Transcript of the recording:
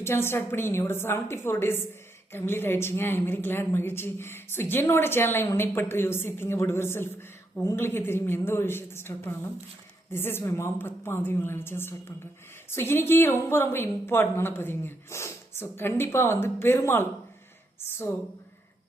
Channel start பண்ணி என்னோட 74 days complete ஆயிடுச்சுங்க. I very glad, மகிழ்ச்சி. ஸோ என்னோட சேனலை உன்னை பற்றி யோசித்தீங்க but your self. உங்களுக்கே தெரியும் எந்த ஒரு விஷயத்தை ஸ்டார்ட் பண்ணாலும். This is my mom Padma, அது இவங்களை நினச்சி ஸ்டார்ட் பண்ணுறேன். ஸோ இன்னைக்கு ரொம்ப ரொம்ப இம்பார்ட்டண்டான பதிவுங்க. ஸோ கண்டிப்பாக வந்து பெருமாள். ஸோ.